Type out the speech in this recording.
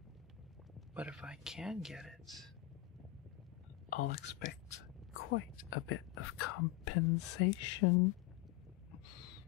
But if I can get it, I'll expect quite a bit of compensation.